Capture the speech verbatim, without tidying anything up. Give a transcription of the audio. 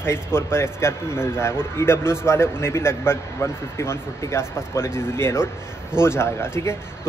High score पर S के R P मिल जाएगा। और E W S वाले उन्हें भी लगभग one fifty one forty के आसपास college easily allot हो जाएगा, ठीक है। तो।